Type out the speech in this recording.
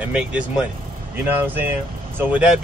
And make this money. You know what I'm saying? So with that